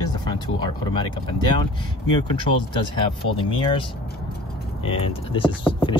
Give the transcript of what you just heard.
The front two are automatic up and down. Mirror controls does have folding mirrors, and this is finished.